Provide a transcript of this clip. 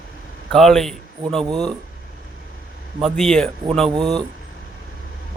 காலை உணவு, மதிய உணவு.